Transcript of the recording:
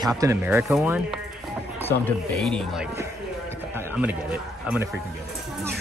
Captain America one. So I'm debating, like, I'm gonna get it. I'm gonna freaking get it.